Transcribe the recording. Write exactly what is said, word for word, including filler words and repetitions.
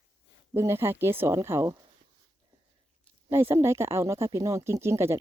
เบิ่งนะคะเกสรเขา ได้ซ้ำใดก็เอาเนาะค่ะพี่น้องจริงๆก็อยาก